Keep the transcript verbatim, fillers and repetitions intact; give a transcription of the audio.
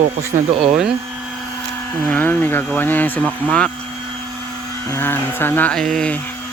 Focus na doon. Ayan, may gagawa niya yan si Makmak. Ayan, sana eh.